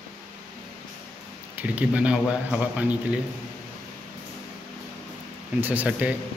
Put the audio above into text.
खिड़की बना हुआ है हवा पानी के लिए। इनसे सटे।